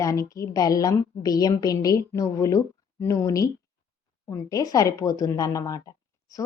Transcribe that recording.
దానికి బెల్లం, బియ్యం పిండి, నువ్వులు, నూనె ఉంటే సరిపోతుందన్నమాట. సో.